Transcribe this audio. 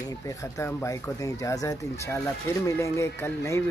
यहीं पे ख़त्म। भाई को दें इजाज़त, इंशाल्लाह फिर मिलेंगे कल नई।